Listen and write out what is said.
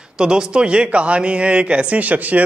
तो दोस्तों, ये कहानी है एक ऐसी शख्सियत।